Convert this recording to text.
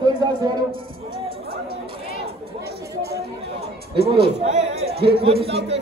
2-0. Demorou. Direito do MC.